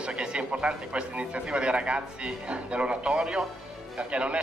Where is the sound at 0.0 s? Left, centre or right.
Centre.